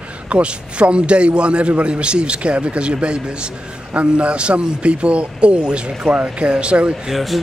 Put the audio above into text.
Of course, from day one, everybody receives care because you're babies, and some people always require care. So yes.